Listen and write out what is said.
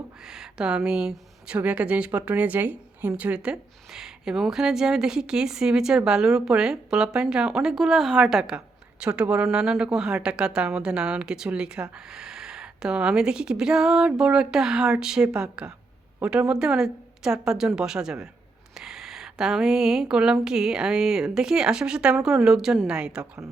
তো আমি ছবি আঁকা জিনিসপত্র নিয়ে যাই হিমছড়িতে, এবং ওখানে যে আমি দেখি কি সি বিচের বালুর উপরে পোলাপাইনরা অনেকগুলো হার্ট আঁকা, ছোট বড় নানান রকম হার্ট আঁকা, তার মধ্যে নানান কিছু লেখা। তো আমি দেখি কি বিরাট বড় একটা হার্ট শেপ আঁকা, ওটার মধ্যে মানে 4-5 জন বসা যাবে। তা আমি করলাম কি, আমি দেখি আশেপাশে তেমন কোনো লোকজন নাই তখন।